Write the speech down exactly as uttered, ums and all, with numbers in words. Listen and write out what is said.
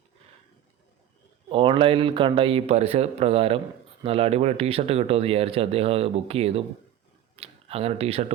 ഓൺലൈനിൽ കണ്ട ഈ പരസ്യപ്രകാരം നല്ല അടിപൊളി ടീഷർട്ട് കിട്ടുമെന്ന് വിചാരിച്ച് അദ്ദേഹം അത് ബുക്ക് ചെയ്തു. അങ്ങനെ ടീഷർട്ട്.